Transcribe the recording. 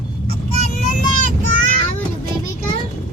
ఆగురు baby.